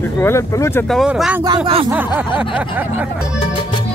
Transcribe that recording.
Y huele el peluche hasta ahora. Guan, guan, guan.